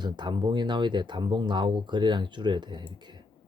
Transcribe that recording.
단봉이 나와야 돼. 단봉 나오고 거래량이 줄어야 돼. 이렇게.